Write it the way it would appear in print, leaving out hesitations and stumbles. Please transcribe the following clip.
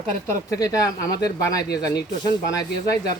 সরকারের তরফ থেকে এটা আমাদের বানায় দিয়ে যায়, নিউট্রিশন বানায় দিয়ে যায়, যার।